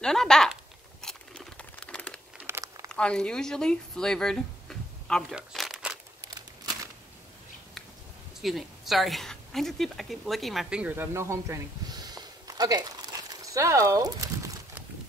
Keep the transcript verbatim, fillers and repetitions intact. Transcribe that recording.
They're not bad. Unusually flavored objects. Excuse me. Sorry. I just keep, I keep licking my fingers. I have no home training. Okay. So,